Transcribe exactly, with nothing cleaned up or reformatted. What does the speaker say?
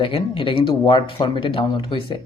দেখেন, এটা কিন্তু ওয়ার্ড ফরম্যাটে ডাউনলোড হয়েছে।